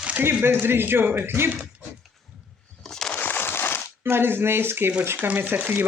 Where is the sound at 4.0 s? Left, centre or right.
Right.